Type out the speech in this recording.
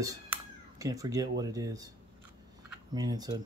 Can't forget what it is. I mean, it's a